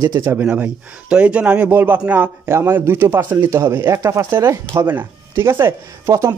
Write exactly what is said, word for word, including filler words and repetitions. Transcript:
যেতে চাবে না ভাই। তো এই জন্য আমি বলবো আপনার আমার দুটো পার্সেল নিতে হবে, একটা পার্সেলে হবে না, ঠিক আছে? প্রথম।